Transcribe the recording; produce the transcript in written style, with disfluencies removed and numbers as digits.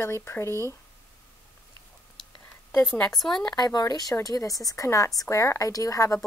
Really pretty. This next one I've already showed you. This is Connaught Square. I do have a